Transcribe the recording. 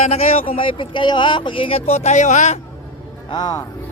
Na kayo kung maipit kayo ha. Mag-ingat po tayo ha. Ah.